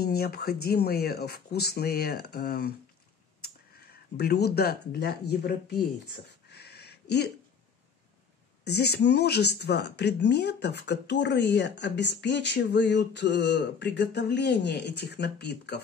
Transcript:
Необходимые вкусные блюда для европейцев. И здесь множество предметов, которые обеспечивают приготовление этих напитков.